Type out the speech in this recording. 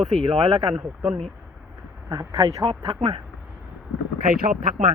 400แล้วกัน6ต้นนี้ นะครับใครชอบทักมา ใครชอบทักมา